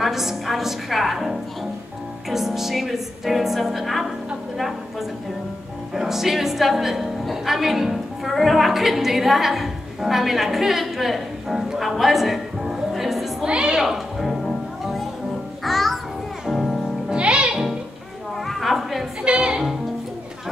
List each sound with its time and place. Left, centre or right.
0.0 s music: centre
5.9 s speech: centre
13.5 s music: centre
13.7 s music: centre
15.6 s music: centre
17.1 s music: centre
18.5 s a sound: centre
19.2 s music: centre